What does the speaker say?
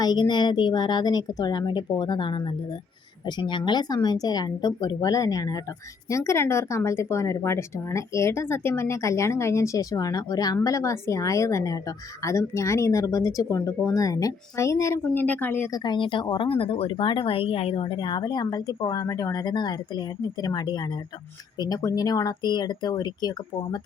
വൈകുന്നേരം ദീപാരാധനയൊക്കെ തൊഴാൻ വേണ്ടി പോകുന്നതാണോ നല്ലത്? പക്ഷേ ഞങ്ങളെ സംബന്ധിച്ച് രണ്ടും ഒരുപോലെ തന്നെയാണ് കേട്ടോ. ഞങ്ങൾക്ക് രണ്ടുപേർക്കും അമ്പലത്തിൽ പോകാൻ ഒരുപാട് ഇഷ്ടമാണ്. ഏട്ടൻ സത്യം പറഞ്ഞാൽ കല്യാണം കഴിഞ്ഞതിന് ശേഷമാണ് ഒരു അമ്പലവാസി ആയത് തന്നെ കേട്ടോ. അതും ഞാൻ ഈ നിർബന്ധിച്ച് കൊണ്ടുപോകുന്നത് തന്നെ. വൈകുന്നേരം കുഞ്ഞിന്റെ കളിയൊക്കെ കഴിഞ്ഞിട്ട് ഉറങ്ങുന്നത് ഒരുപാട് വൈകി ആയതുകൊണ്ട് രാവിലെ അമ്പലത്തിൽ പോകാൻ വേണ്ടി ഉണരുന്ന കാര്യത്തിൽ ഏട്ടൻ ഇത്തിരി മടിയാണ് കേട്ടോ. പിന്നെ കുഞ്ഞിനെ ഉണർത്തി എടുത്ത് ഒരുക്കിയൊക്കെ പോകുമ്പോൾ.